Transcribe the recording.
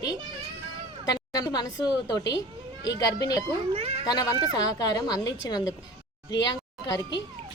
తన మనసుతోటి ఈ గర్భిణీలకు తన వంతు సహకారం అందించినందుకు ప్రియాంక గారికి.